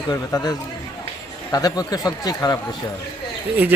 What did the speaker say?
করবে, তাদের পক্ষে সবচেয়ে খারাপ বেশি হবে। এই যে।